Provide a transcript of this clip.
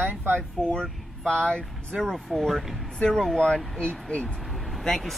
954-504-0188. Thank you.